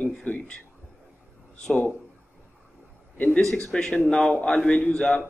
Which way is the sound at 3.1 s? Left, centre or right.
Left.